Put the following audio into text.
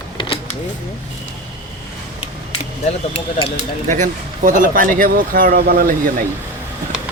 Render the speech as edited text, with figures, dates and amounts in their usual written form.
দেখেন কতলা পানি খাবো, খাওয়াটাও ভালো লাগে নাই।